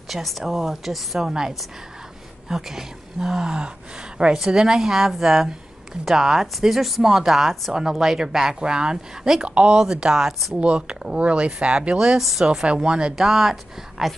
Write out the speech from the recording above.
Just, oh, just so nice. Okay. Oh. All right, so then I have the dots. These are small dots on a lighter background. I think all the dots look really fabulous. So if I want a dot, I